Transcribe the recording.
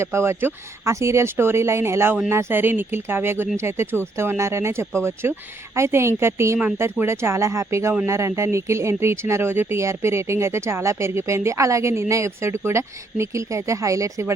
చెప్పవచ్చు. ఆ serial story line ఎలా ఉన్నా సరే నిఖిల్ కావ్య గురించి అయితే చూస్తూ ఉన్నారనే చెప్పవచ్చు. అయితే ఇంకా టీం అంతా కూడా చాలా హ్యాపీగా ఉన్నారంట. నిఖిల్ ఎంట్రీ ఇచ్చిన రోజు టీఆర్పీ రేటింగ్ అయితే చాలా పెరిగిపోయింది. అలాగే నిన్న ఎపిసోడ్ కూడా నిఖిల్కి అయితే హైలైట్స్ ఇవ్వడం.